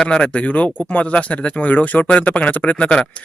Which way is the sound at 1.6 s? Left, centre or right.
Left.